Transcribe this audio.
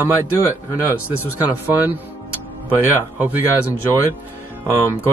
I might do it. Who knows? This was kind of fun. But yeah, hope you guys enjoyed. Go